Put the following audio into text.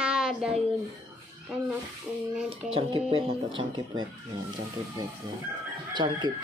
Dayon. Kanak. Chunky puwet na to, chunky puwet. Yan, chunky puwet. Yan. Chunky.